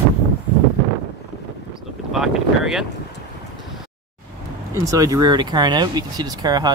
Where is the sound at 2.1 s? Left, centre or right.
Centre.